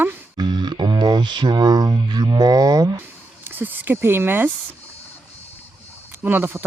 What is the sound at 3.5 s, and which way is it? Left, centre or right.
Speech, right.